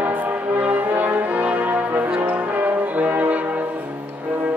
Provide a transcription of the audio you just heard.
(no speech)